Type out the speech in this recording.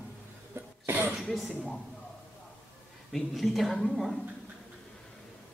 Ce que tu es, c'est moi. Mais littéralement, hein.